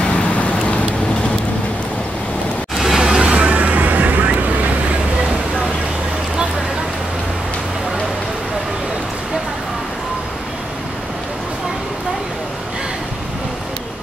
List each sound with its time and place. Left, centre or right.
0.0 s vehicle: left
2.8 s music: centre
3.2 s music: right
3.5 s vehicle: right